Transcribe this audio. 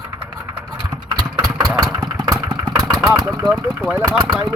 สภาพเดิมๆสวยๆแล้วครับใน